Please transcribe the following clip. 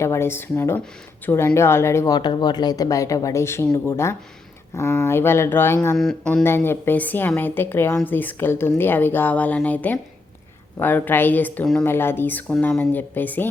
పడేస్తున్నాడు. చూడండి, already water bottle అయితే బయట పడేసిండు కూడా. ఇవాళ డ్రాయింగ్ ఉందని చెప్పేసి ఆమె అయితే క్రేయాన్స్ తీసుకెళ్తుంది. అవి కావాలని అయితే వాడు ట్రై చేస్తుండు, మెల్ల తీసుకుందామని చెప్పేసి.